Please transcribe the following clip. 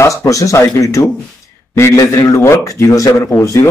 Last process, I equal to 2, need less than equal to work 0740.